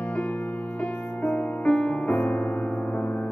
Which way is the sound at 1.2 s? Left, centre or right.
Left.